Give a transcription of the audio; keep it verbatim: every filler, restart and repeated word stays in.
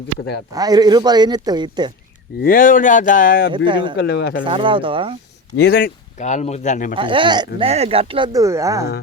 ఆ, ఇరు- ఇరవై రూపాయలు ఏం చేస్తావు ఇస్తే? ఏదో ఒకటి ఆ దా- బీడి ముక్కలు లేవు అసలు. సార్ తాగుతావా? ఏదో కాలు మొక్క దాన్ని. ఏ, లే, గట్లొద్దు. ఆ.